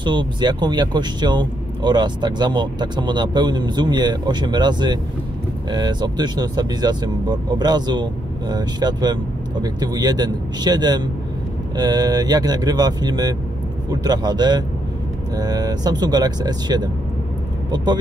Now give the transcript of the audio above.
Z jaką jakością oraz tak samo na pełnym zoomie 8 razy z optyczną stabilizacją obrazu, światłem obiektywu 1.7, jak nagrywa filmy w Ultra HD Samsung Galaxy S7. Podpowiem.